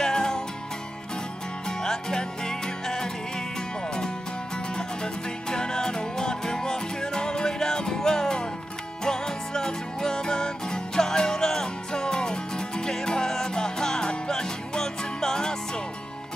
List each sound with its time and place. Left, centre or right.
0.0 s music: centre
1.7 s music: centre
4.7 s music: centre